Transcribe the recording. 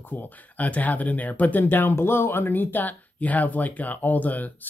Cool to have it in there. But then down below, underneath that, you have like all the